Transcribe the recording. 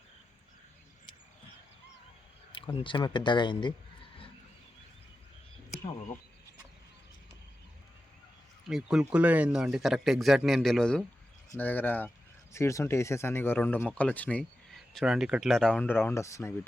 కొంచెమే పెద్దగా అయింది. ఈ కుల్కులో ఏందో అండి, కరెక్ట్ ఎగ్జాక్ట్ నేను తెలియదు. నా దగ్గర సీడ్స్ ఉంటే వేసేసాను. ఇక 2 మొక్కలు వచ్చినాయి చూడండి. ఇక్కడ ఇట్లా రౌండ్ రౌండ్ వస్తున్నాయి వీటి.